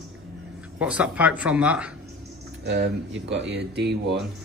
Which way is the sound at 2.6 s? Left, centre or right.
Right.